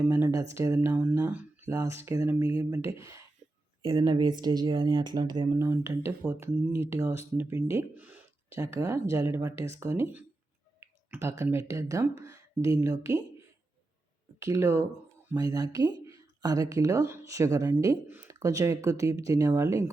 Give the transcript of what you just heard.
ఏమైనా డస్ట్ ఏదైనా ఉన్నా, లాస్ట్కి ఏదైనా మిగిలింటే ఏదైనా వేస్టేజ్ కానీ అట్లాంటిది ఏమన్నా ఉంటుంటే పోతుంది, నీట్గా వస్తుంది పిండి. చక్కగా జల్లెడ పట్టేసుకొని పక్కన పెట్టేద్దాం. దీనిలోకి కిలో మైదాకి అరకిలో షుగర్ అండి. కొంచెం ఎక్కువ తీపి తినేవాళ్ళు.